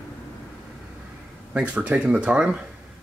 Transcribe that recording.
Thanks for taking the time.